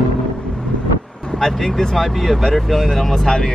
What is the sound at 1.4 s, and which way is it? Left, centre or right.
Speech, centre.